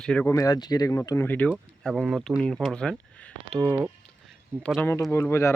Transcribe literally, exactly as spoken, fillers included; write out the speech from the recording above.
সেরকমই আজকের এক নতুন ভিডিও এবং নতুন ইনফরমেশান। তো প্রথমত বলবো, যারা।